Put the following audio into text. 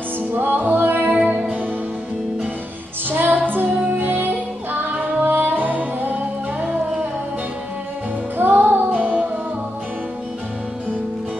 Explore, sheltering our weather cold.